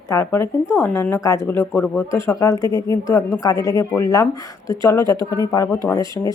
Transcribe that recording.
তারপরে কিন্তু অন্যান্য কাজগুলো করব। তো সকাল থেকে কিন্তু একদম কাজে লেগে পড়লাম। তো চলো যতক্ষণই পারবো তোমাদের সঙ্গে।